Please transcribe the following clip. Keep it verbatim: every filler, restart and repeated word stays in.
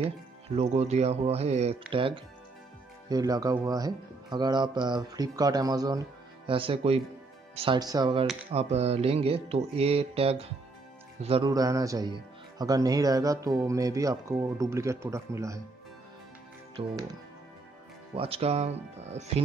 लोगो दिया हुआ है, एक टैग ये लगा हुआ है। अगर आप फ्लिपकार्ट, अमेज़न ऐसे कोई साइट से अगर आप लेंगे तो ये टैग ज़रूर रहना चाहिए। अगर नहीं रहेगा तो मे भी आपको डुप्लीकेट प्रोडक्ट मिला है। तो वॉच का।